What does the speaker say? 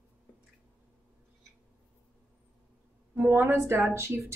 Moana's dad, Chief